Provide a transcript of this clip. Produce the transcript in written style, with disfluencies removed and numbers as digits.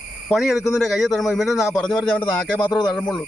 പണിയെടുക്കുന്നതിന്റെ കയ്യെ തഴുമ്പോൾ ഇവന്റെ പറഞ്ഞു പറഞ്ഞ് അവന്റെ നാക്കേ മാത്രമേ തഴമ്പുള്ളൂ.